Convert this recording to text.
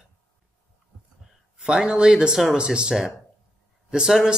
Finally, the Services tab. The Service